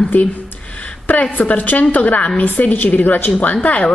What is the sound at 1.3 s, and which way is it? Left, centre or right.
A woman's voice, left.